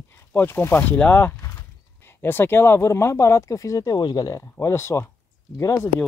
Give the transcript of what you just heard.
Pode compartilhar. Essa aqui é a lavoura mais barata que eu fiz até hoje, galera. Olha só. Graças a Deus.